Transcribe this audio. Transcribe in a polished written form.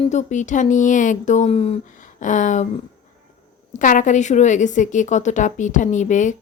কিন্তু পিঠা নিয়ে একদম কাড়াকাড়ি শুরু হয়ে গেছে, কে কতটা পিঠা নিবে।